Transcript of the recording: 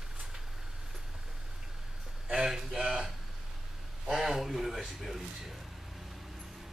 And all university buildings here.